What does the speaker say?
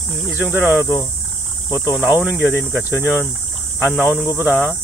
이 정도라도 뭐 또 나오는 게 어딥니까? 전혀 안 나오는 것보다.